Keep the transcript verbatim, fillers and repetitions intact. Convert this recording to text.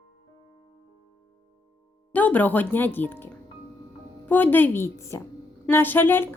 Доброго дня, дітки! Подивіться, наша лялька.